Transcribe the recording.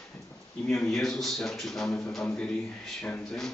Imię Jezus, jak czytamy w Ewangelii Świętej,